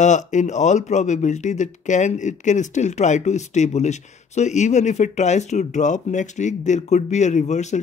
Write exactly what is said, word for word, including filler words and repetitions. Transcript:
Uh, in all probability that can it can still try to stay bullish. So even if it tries to drop next week, there could be a reversal.